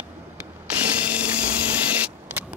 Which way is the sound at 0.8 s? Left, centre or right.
Right.